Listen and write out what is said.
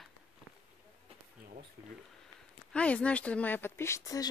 А, я знаю, что моя подписчица.